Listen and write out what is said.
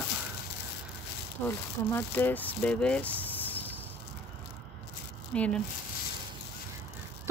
Todos los tomates bebés. Miren.